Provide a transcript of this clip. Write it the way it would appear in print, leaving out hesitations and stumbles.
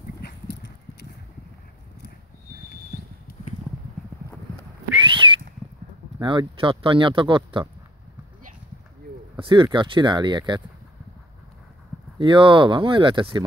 Nehogy csattanjatok ott. A szürke az csinál ilyeket. Jó van, majd leteszi.